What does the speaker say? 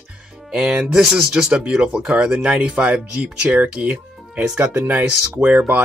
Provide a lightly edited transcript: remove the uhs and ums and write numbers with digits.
And this is just a beautiful car, the 95 Jeep Cherokee. And it's got the nice square body.